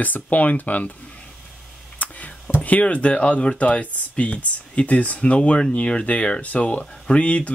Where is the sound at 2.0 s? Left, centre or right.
Left.